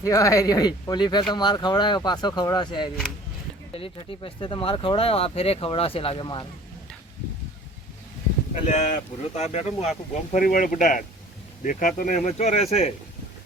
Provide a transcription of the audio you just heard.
થયો આર્યો. ઓલી ફેર તો માર ખવડાયો, પાછો ખવડાવશે આર્યો. પેલી ઠટી પેસ્તે તો માર ખવડાયો, આ ફેરે ખવડાવશે લાગે માર. એટલે ભૂરો તો આ બેઠો, હું આખું ગોમ ફરી વળે બુડા, દેખાતો નહીં. અમે ચો રહેશે?